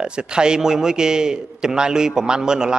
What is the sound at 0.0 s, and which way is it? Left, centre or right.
A man's voice, centre.